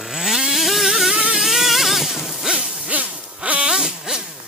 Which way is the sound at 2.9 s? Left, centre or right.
Right.